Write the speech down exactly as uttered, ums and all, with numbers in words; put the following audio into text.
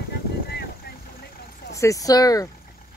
C'est sûr.